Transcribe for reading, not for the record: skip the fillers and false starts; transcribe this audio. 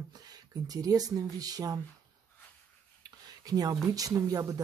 к интересным вещам, к необычным, я бы